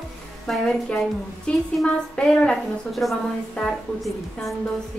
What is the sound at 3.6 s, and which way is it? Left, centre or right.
Speech, centre.